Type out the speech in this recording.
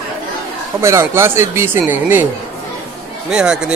Khoumei rang class 8B sing ning ni. Mi hei kaniw.